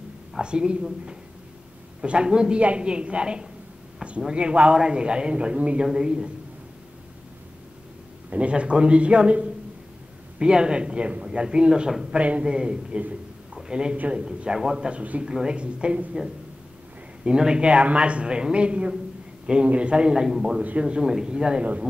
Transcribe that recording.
A sí mismo, pues algún día llegaré. Si no llego ahora, llegaré dentro de 1 millón de vidas. En esas condiciones, pierde el tiempo y al fin lo sorprende el hecho de que se agota su ciclo de existencia y no le queda más remedio que ingresar en la involución sumergida de los